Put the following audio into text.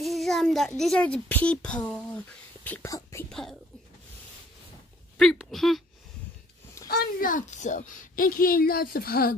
These are the people. People, people. People. I'm Lotso, aka lots of hugs.